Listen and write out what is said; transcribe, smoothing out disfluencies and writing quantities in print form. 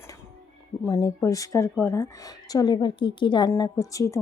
মানে পরিষ্কার করা। চলো এবার কী কী রান্না করছি।